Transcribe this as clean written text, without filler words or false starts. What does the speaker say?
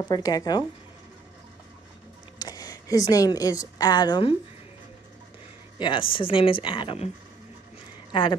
Leopard gecko. His name is Adam. Yes, his name is Adam. Adam.